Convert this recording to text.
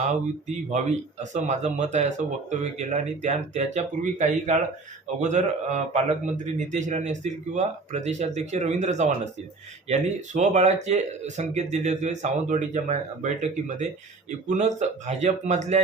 महायुती व्हावी असं माझं मत आहे, असं वक्तव्य केलं. आणि त्याच्यापूर्वी काही काळ अगोदर पालकमंत्री नितेश राणे असतील किंवा प्रदेशाध्यक्ष रवींद्र चव्हाण असतील, यांनी स्वबळाचे संकेत दिले होते सावंतवाडीच्या बैठकीमध्ये. एकूणच भाजपमधल्या.